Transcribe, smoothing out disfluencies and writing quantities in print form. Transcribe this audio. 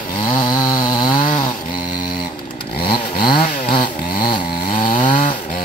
(no speech)